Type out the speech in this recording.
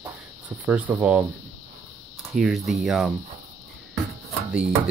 So first of all, here's the